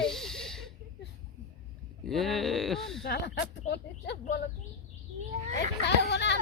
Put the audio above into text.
এ। জ্বালা। বলো।